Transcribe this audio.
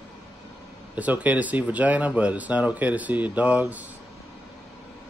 It's okay to see vagina, but it's not okay to see dogs.